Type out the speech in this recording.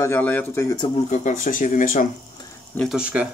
Ale ja tutaj cebulkę akurat wcześniej wymieszam. Niech troszkę.